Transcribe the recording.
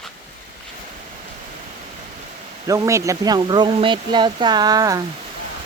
ลงเม็ดแล้วพี่น้อง ลงเม็ดแล้วจ้า